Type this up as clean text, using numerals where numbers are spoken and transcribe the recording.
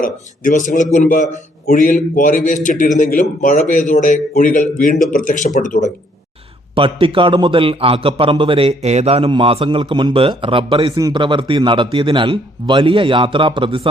ദിവസങ്ങൾക്ക് മുൻപ് കുഴിയിൽ ക്വാറി വേസ്റ്റ് ഇട്ടിരുന്നെങ്കിലും മഴ പെയ്തതോടെ കുഴികൾ വീണ്ടും പ്രത്യക്ഷപ്പെട്ടു തുടങ്ങി. പട്ടിക്കാട് മുതൽ ആക്കപ്പറമ്പ് വരെ ഏതാനും മാസങ്ങൾക്ക് മുൻപ് റബ്ബറൈസിംഗ് പ്രവൃത്തി നടത്തിയതിനാൽ വലിയ യാത്രാ പ്രതിസന്ധി.